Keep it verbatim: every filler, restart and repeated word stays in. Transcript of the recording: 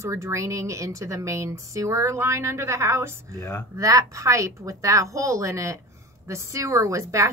Were draining into the main sewer line under the house. Yeah. That pipe with that hole in it, the sewer was back.